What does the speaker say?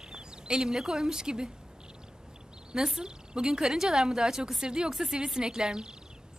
Elimle koymuş gibi. Nasıl? Bugün karıncalar mı daha çok ısırdı yoksa sivrisinekler mi?